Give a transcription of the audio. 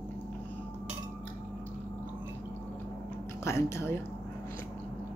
Kain tayo.